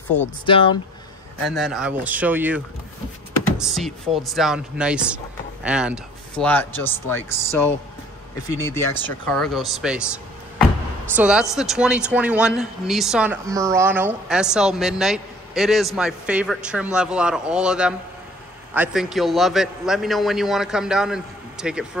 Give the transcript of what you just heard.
Folds down, and then I will show you, seat folds down nice and flat, just like so, if you need the extra cargo space. So that's the 2021 Nissan Murano SL Midnight. It is my favorite trim level out of all of them. I think you'll love it. Let me know when you want to come down and take it for